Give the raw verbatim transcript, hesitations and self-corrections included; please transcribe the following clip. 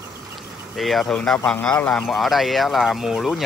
Thì thường đa phần là ở đây là mùa lúa.